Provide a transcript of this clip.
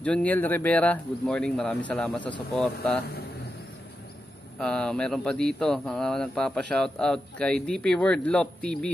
Juniel Rivera, good morning, maraming salamat sa suporta. Meron pa dito mga nagpapa-shoutout kay DP World Lop TV.